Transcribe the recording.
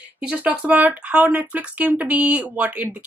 He just talks about how Netflix came to be, what it became.